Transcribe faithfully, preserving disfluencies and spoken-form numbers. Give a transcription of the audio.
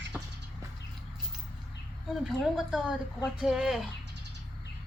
오늘 병원 갔다 와야 될 것 같아.